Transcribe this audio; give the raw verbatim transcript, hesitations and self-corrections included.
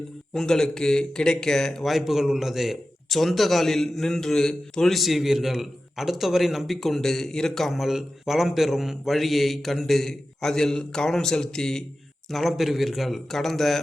உங்களுக்கு கிடைக்க வாய்ப்புகள் உள்ளது. சொந்த காலில் நின்று தொழில் செய்வீர்கள். அடுத்தவரை நம்பிக்கொண்டு இருக்காமல் வளம் பெறும் வழியை கண்டு அதில் கவனம் செலுத்தி நலம் பெறுவீர்கள். கடந்த.